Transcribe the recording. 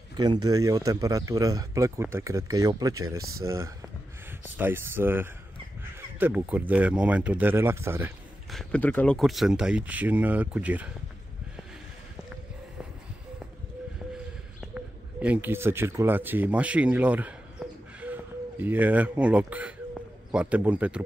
Când e o temperatură plăcută, cred că e o plăcere să stai să te bucuri de momentul de relaxare. Pentru că locuri sunt aici în Cugir. E închisă circulației mașinilor. E un loc foarte bun pentru